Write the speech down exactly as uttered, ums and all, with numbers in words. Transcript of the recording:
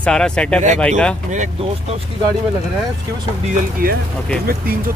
सारा सेटअप है भाई का। मेरा एक दोस्त है, उसकी गाड़ी में लग रहा है, उसके स्विफ्ट डीजल की है, okay. उसमें तीन सौ।